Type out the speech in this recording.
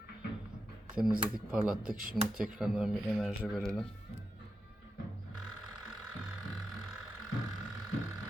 Temizledik, parlattık. Şimdi tekrardan bir enerji verelim.